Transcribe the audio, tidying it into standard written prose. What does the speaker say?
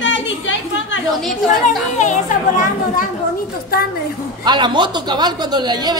Bonito. Yo le dije, esa volando dan, bonito están, me dijo. A la moto, cabal, cuando la lleve.